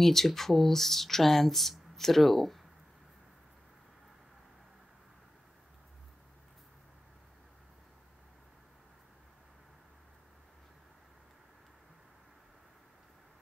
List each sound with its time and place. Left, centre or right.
0.0 s speech: centre